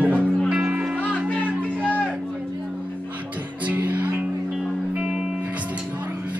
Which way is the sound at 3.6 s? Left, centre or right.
Right.